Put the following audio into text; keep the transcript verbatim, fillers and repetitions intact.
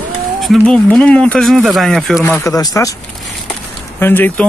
Şimdi bu, bunun montajını da ben yapıyorum arkadaşlar. Öncelikle